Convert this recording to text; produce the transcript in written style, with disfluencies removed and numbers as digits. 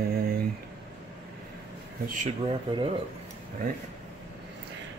And that should wrap it up, right?